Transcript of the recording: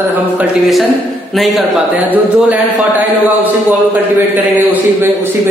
हम कल्टीवेशन नहीं कर पाते हैं। जो लैंड फर्टाइल होगा उसी को हम लोग कल्टीवेट करेंगे, उसी पे।